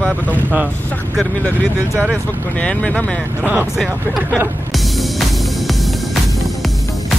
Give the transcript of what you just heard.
बात बताऊँ, हाँ। सख्त गर्मी लग रही है, दिल चाह रहा है इस वक्त बनियान में ना मैं आराम से यहाँ पे।